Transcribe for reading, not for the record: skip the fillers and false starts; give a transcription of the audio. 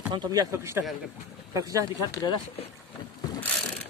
Fantom gel kakışta. Geldim. Kakışta dikkat birader.